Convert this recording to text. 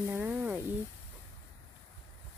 Đó.